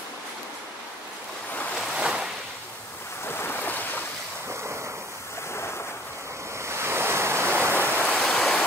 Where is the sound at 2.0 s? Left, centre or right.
Centre.